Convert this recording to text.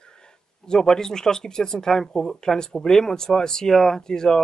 So, bei diesem Schloss gibt es jetzt ein kleines Problem, und zwar ist hier dieser